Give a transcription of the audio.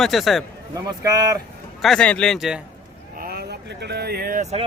नमस्ते साहेब. नमस्कार. काय सांगितले यांचे? आज आपल्याकडे हे सगळ्या.